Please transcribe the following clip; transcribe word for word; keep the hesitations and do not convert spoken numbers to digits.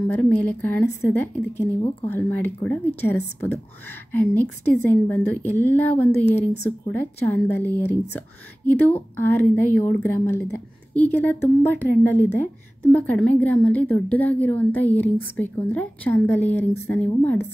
Number ಮೇಲೆ ಕಾಣಿಸ್ತದೆ, ಇದಕ್ಕೆ ನೀವು ಕಾಲ್ ಮಾಡಿ ಕೂಡ ವಿಚಾರಿಸ್ಬೋದು. And next design ಬಂದು ಎಲ್ಲ ಒಂದು ಇಯರಿಂಗ್ಸು ಕೂಡ ಚಾಂದ್ಬಾಲಿ ಇಯರಿಂಗ್ಸು. ಇದು ಆರರಿಂದ ಏಳು ಗ್ರಾಮಲ್ಲಿದೆ. ಈಗೆಲ್ಲ ತುಂಬ ಟ್ರೆಂಡಲ್ಲಿದೆ. ತುಂಬ ಕಡಿಮೆ ಗ್ರಾಮಲ್ಲಿ ದೊಡ್ಡದಾಗಿರುವಂಥ ಇಯರಿಂಗ್ಸ್ ಬೇಕು ಅಂದರೆ ಚಾಂದ್ಬಾಲಿ ಇಯರಿಂಗ್ಸ್ನ ನೀವು ಮಾಡಿಸ್.